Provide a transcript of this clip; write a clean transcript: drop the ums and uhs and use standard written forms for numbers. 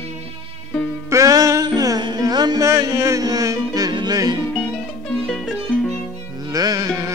Pembe.